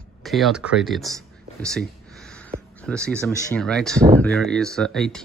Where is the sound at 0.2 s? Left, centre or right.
Centre.